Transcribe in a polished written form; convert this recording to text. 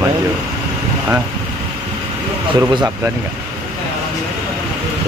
Maju. Hah? Suruh push up, berani nggak?